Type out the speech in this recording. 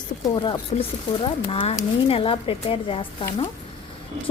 పులుసు కూర నేను ఎలా ప్రిపేర్ చేస్తానో.